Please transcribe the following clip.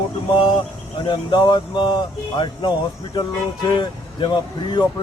રાજકોટમાં અને અમદાવાદમાં હાર્ટના હોસ્પિટલો છે, જેમાં ફ્રી ઓપરેશન.